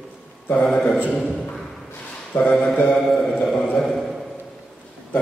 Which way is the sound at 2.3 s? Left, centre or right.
Left.